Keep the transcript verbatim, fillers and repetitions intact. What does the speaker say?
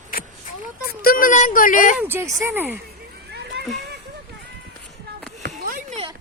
Tuttun mu lan golü? Oğlum çeksene. Gol mü?